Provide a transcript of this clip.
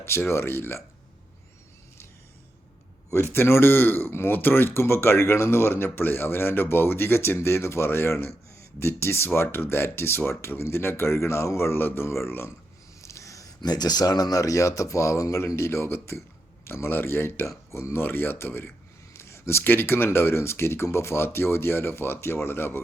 അക്ഷരം അറിയില്ല. ഒരുത്തനോട് മൂത്രമൊഴിക്കുമ്പോൾ കഴുകണമെന്ന് പറഞ്ഞപ്പോഴേ അവനവന്റെ ഭൗതിക ചിന്തയെന്ന് പറയാണ്, that is water, that is water. എന്തിനാ കഴുകണം, ആവും വെള്ളം ഇതും വെള്ളം. നജസാണെന്നറിയാത്ത പാവങ്ങളുണ്ട് ഈ ലോകത്ത്. നമ്മളറിയായിട്ടാ, ഒന്നും അറിയാത്തവർ. നിസ്കരിക്കുന്നുണ്ട് അവർ. നിസ്കരിക്കുമ്പോൾ ഫാത്തിഹ ഓതിയാലോ ഫാത്തിഹ വളരെ അപകടം.